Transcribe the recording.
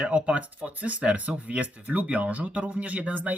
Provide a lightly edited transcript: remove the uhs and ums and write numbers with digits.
Opactwo Cystersów jest w Lubiążu, to również jeden z